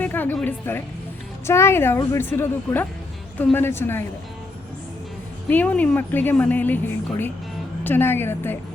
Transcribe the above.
ಬೇಕು ಹಾಗೆ ಬಿಡಿಸ್ತಾರೆ. ಚೆನ್ನಾಗಿದೆ, ಅವಳು ಬಿಡಿಸಿರೋದು ಕೂಡ ತುಂಬಾ ಚೆನ್ನಾಗಿದೆ. ನೀವು ನಿಮ್ಮ ಮಕ್ಕಳಿಗೆ ಮನೆಯಲ್ಲಿ ಹೇಳ್ಕೊಡಿ, ಚೆನ್ನಾಗಿರುತ್ತೆ.